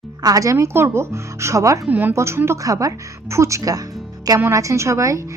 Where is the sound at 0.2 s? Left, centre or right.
Right.